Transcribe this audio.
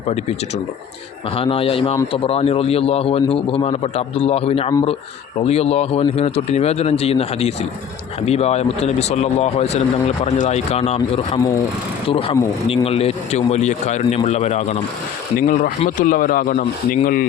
പഠിപ്പിച്ചിട്ടുണ്ട്. മഹാനായ ഇമാം തബറാനി റളിയല്ലാഹു അൻഹു ബഹുമാനപ്പെട്ട അബ്ദുല്ലാഹുബിൻ അംർ റളിയല്ലാഹു അൻഹുവിനെ തൊട്ട് നിവേദനം ചെയ്യുന്ന ഹദീസിൽ ഹബീബായ മുത്തുനബി സല്ലല്ലാഹു അലൈഹി വസല്ലം തങ്ങൾ പറഞ്ഞതായി കാണാം, ഇർഹമു തുർഹമു, നിങ്ങൾ ഏറ്റവും വലിയ കാരുണ്യമുള്ളവരാകണം, നിങ്ങൾ റഹ്മത്തുള്ളവരാകണം, നിങ്ങൾ